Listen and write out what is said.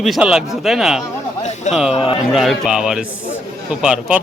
বিশাল লাগছে, তাই না? আমরা আরেকটু আবার সুপার কত।